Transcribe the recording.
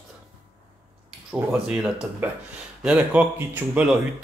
Soha az életedbe. Gyere, kakkítsunk bele a hűtőbe.